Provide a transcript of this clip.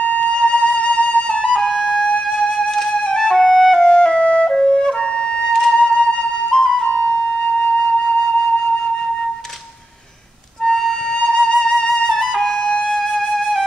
(no speech)